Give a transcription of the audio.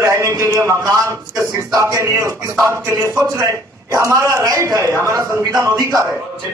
रहने के लिए मकान, उसके शिक्षा के लिए, उसकी स्वास्थ्य के लिए सोच रहे हैं। ये हमारा राइट है, हमारा संविधान अधिकार है।